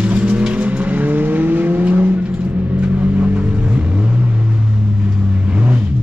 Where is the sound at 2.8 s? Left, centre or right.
Right.